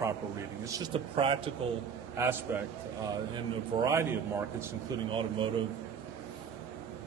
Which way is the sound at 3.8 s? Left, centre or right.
Centre.